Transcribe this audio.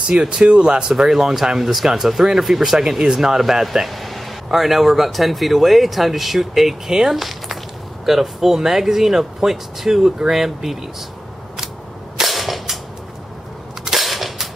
CO2 lasts a very long time in this gun, so 300 feet per second is not a bad thing. All right, now we're about 10 feet away. Time to shoot a can. Got a full magazine of 0.2 gram BBs.